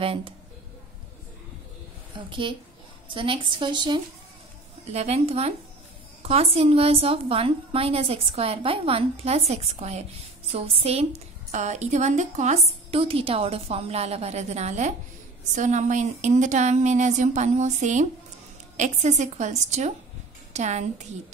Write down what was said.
11th. Okay, so next question, 11th one, cos inverse of 1 minus x square by 1 plus x square. So same, இது வந்து cos 2 theta ஓட ஃபார்முலால வர்றதுனால, so நம்ம இந்த term என்ன assume பண்ணுவோம்? Same, x is equals to tan theta.